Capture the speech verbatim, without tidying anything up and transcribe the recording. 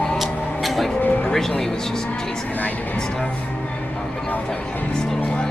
Like, originally it was just Casey and I doing stuff, um, but now that we have this little one,